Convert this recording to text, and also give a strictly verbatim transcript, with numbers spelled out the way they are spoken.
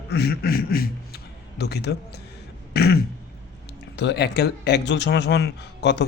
দুঃখিত। তো এক এক জুল সমান সমান কত?